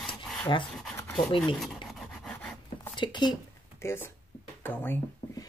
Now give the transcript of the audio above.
That's what we need to keep this going.